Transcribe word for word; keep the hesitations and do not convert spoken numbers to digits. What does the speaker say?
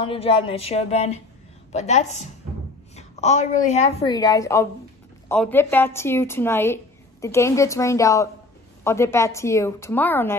Job than it should have been. But that's all I really have for you guys. I'll I'll get back to you tonight. The game gets rained out. I'll get back to you tomorrow night.